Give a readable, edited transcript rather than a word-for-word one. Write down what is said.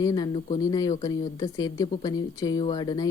నన్ను కొనిన ఒకని యొద్ద సేద్యపు పని చేయువాడనై.